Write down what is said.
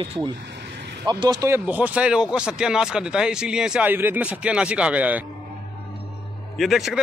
फूल। अब दोस्तों ये बहुत सारे लोगों को सत्यानाश कर देता है, इसीलिए इसे आयुर्वेद में सत्यानाशी कहा गया है। ये देख सकते हैं।